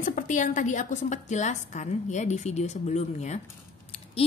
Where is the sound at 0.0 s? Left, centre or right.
Left.